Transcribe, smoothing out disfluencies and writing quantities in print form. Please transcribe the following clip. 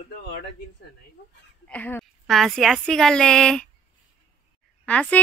ମାଉସୀ ଆସିଗଲେ। ମାଉସୀ।